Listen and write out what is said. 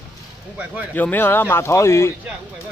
500块。有没有要马头鱼？ 500块。